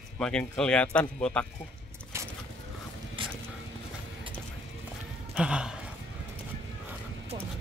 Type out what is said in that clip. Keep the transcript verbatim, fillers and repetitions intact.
Makin kelihatan botakku.